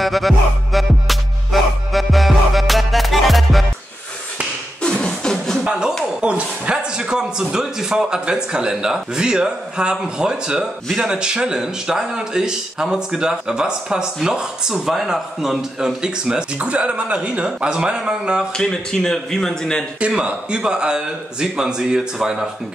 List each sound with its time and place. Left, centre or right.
0.0 s music: centre
4.8 s beatboxing: centre
5.6 s music: centre
6.2 s a man's voice: right
18.6 s speech: centre
20.1 s a man's voice: centre